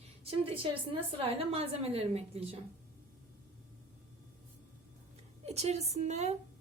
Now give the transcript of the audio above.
Şimdi içerisine sırayla malzemelerimi ekleyeceğim. İçerisine